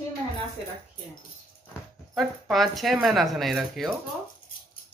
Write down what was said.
6 महीना से रखे हैं। बट 5-6 महीना से नहीं रखे हो। तो?